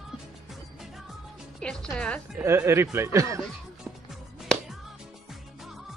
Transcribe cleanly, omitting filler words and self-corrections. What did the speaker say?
Jeszcze raz. Replay.